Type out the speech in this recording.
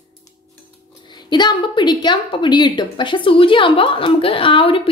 ഇതാകുമ്പോൾ പിടിക്കാൻ പിടി കിട്ടും. പക്ഷെ സൂചി ആകുമ്പോൾ നമുക്ക് ആ ഒരു